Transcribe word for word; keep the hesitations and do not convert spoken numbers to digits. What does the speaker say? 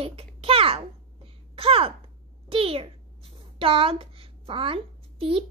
Cow, cub, deer, dog, fawn, sheep.